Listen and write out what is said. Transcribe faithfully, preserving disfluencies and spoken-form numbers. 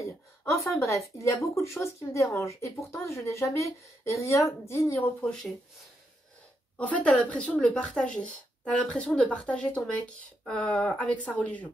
Enfin bref, il y a beaucoup de choses qui me dérangent et pourtant je n'ai jamais rien dit ni reproché. En fait, t'as l'impression de le partager. T'as l'impression de partager ton mec euh, avec sa religion.